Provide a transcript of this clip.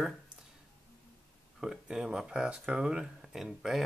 Put in my passcode, and bam.